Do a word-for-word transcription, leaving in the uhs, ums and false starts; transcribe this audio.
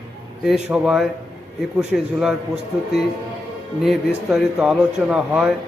এ সভায় একুশে জুলাই প্রস্তুতি নিয়ে বিস্তারিত আলোচনা হয়।